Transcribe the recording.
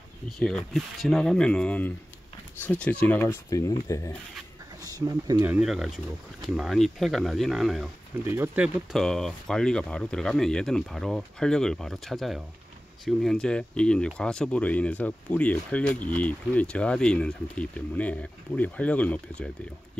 이게 얼핏 지나가면은 스쳐 지나갈 수도 있는데 심한 편이 아니라 가지고 그렇게 많이 태가 나진 않아요. 근데 이때부터 관리가 바로 들어가면 얘들은 바로 활력을 바로 찾아요. 지금 현재 이게 이제 과습으로 인해서 뿌리의 활력이 굉장히 저하되어 있는 상태이기 때문에 뿌리의 활력을 높여줘야 돼요.